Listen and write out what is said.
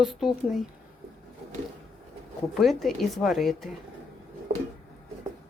Доступний. Купити і зварити.